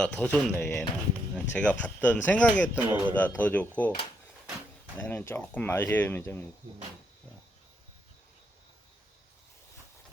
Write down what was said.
더 좋네, 얘는. 제가 봤던 생각했던 것보다 더 좋고 얘는 조금 아쉬움이 좀 있고.